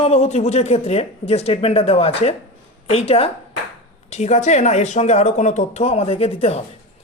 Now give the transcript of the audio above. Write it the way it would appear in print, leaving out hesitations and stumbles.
সমবাহু ত্রিভুজের ক্ষেত্রে যে স্টেটমেন্টটা দেওয়া আছে এইটা ঠিক আছে না এর সঙ্গে আরও কোনো তথ্য আমাদেরকে দিতে হবে?